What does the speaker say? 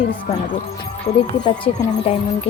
Reels বানাবো। তো দেখতে পাচ্ছি এখানে আমি ডায়মন্ডকে।